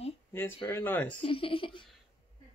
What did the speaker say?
Yeah, it's very nice.